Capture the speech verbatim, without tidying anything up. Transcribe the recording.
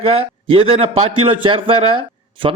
ఏదైనా పార్టీలో చేరతారా?